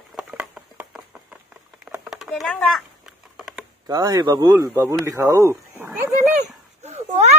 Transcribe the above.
देना। कहाँ है बाबुल? बाबुल दिखाओ।